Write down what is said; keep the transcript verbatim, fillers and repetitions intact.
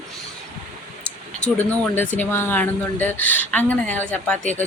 ചുടുന്നുമുണ്ട്, cinema കാണുന്നുണ്ട്. അങ്ങനെ ഞങ്ങൾ ചപ്പാത്തിയൊക്കെ.